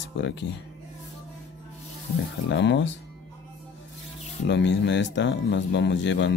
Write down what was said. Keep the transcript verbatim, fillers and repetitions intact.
Por aquí. Le jalamos. Lo mismo esta, nos vamos llevando.